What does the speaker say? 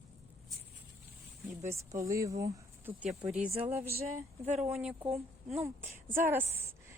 І без поливу. Тут я порізала вже Вероніку. Ну, зараз.